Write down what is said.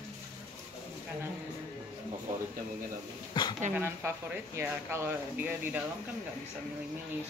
Makanan Favoritnya mungkin apa? Makanan favorit ya, kalau dia di dalam kan nggak bisa milih-milih.